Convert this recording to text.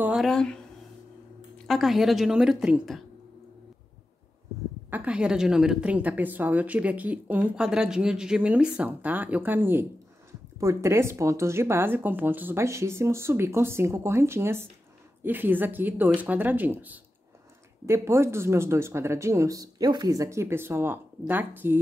Agora, a carreira de número 30. A carreira de número 30, pessoal, eu tive aqui um quadradinho de diminuição, tá? Eu caminhei por 3 pontos de base com pontos baixíssimos, subi com 5 correntinhas e fiz aqui 2 quadradinhos. Depois dos meus 2 quadradinhos, eu fiz aqui, pessoal, ó, daqui.